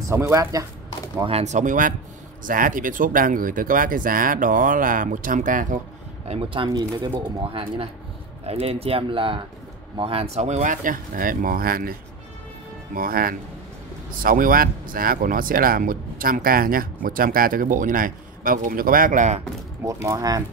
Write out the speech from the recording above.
60W nhá. Mỏ hàn 60W. Giá thì bên shop đang gửi tới các bác cái giá đó là 100k thôi. Đấy, 100.000 cho cái bộ mỏ hàn như này. Đấy, lên cho em là mỏ hàn 60W nhá. Đấy, mỏ hàn này. Mỏ hàn 60W, giá của nó sẽ là 100k nhá. 100k cho cái bộ như này. Bao gồm cho các bác là một mỏ hàn.